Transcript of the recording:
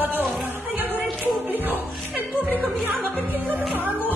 Adora, e io adoro il pubblico, e il pubblico mi ama perché io lo amo.